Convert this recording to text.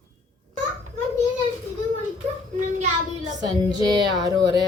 ಸಂಜೆ 6:30.